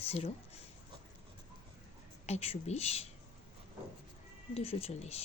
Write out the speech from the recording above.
0, 120, 240।